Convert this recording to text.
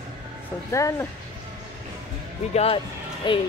So then we got a